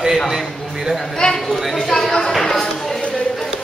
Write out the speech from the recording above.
नहीं, वो मेरा गाना है, वो मैं नहीं।